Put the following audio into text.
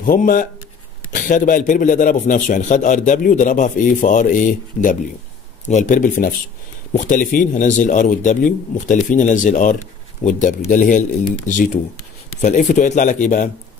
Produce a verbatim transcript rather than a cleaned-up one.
هما خدوا بقى ال purple ده ضربه في نفسه، يعني خد R W ضربها في إيه؟ في R إيه W، هو ال purple في نفسه. مختلفين هنزل R وال W، مختلفين هنزل R وال W، ده اللي هي ال Z اتنين. فال F اتنين هيطلع لك إيه بقى؟